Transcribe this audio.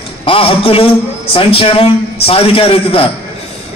ఆ హక్కులు, సంక్షేమం, సాధికారికత.